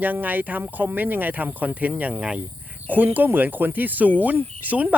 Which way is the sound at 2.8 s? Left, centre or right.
Right.